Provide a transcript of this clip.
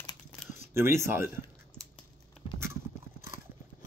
They're really solid.